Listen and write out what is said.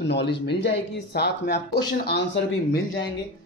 Knowledge मिल जाएगी, साथ में आप क्वेश्चन आंसर भी मिल जाएंगे।